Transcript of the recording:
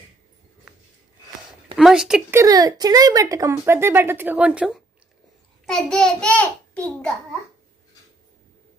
మా స్టిక్కర్ చిన్నవి పెట్టకమ్మ, పెద్ద పెట్టచ్చు కొంచెం. పెద్ద అయితే పిగ్గా.